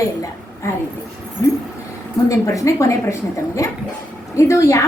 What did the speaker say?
ಇಲ್ಲ ಆ ರೀತಿ. ಮುಂದಿನ ಪ್ರಶ್ನೆ, ಕೊನೆ ಪ್ರಶ್ನೆ ತಮಗೆ. ಇದು ಯಾವ